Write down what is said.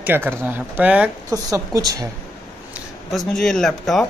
क्या करना है, पैक तो सब कुछ है, बस मुझे ये लैपटॉप।